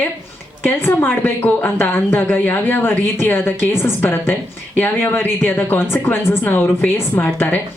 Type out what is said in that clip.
ಕೆಲಸ ಮಾಡಬೇಕು ಅಂತ ಅಂದಾಗ ಯಾವ್ಯಾವ ರೀತಿಯಾದ ಕೇಸಸ್ ಬರುತ್ತೆ, ಯಾವ್ಯಾವ ರೀತಿಯಾದ ಕಾನ್ಸಿಕ್ವೆನ್ಸಸ್ನ ಅವರು ಫೇಸ್ ಮಾಡ್ತಾರೆ.